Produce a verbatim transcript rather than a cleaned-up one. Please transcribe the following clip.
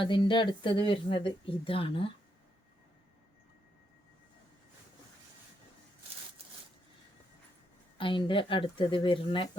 അതിന്റെ അടുത്തത് വരുന്നത് ഇതാണ്. അതിന്റെ അടുത്തത് വരുന്ന.